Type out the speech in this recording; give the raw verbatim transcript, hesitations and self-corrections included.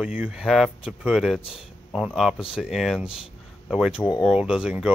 You have to put it on opposite ends, that way to where oil doesn't go.